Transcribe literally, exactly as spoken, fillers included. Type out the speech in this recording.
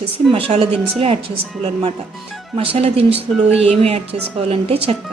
మసాలా దినుసులు యాడ్ చేసుకోవాలన్నమాట. మసాలా దినుసులు ఏమి యాడ్ చేసుకోవాలంటే చెక్క.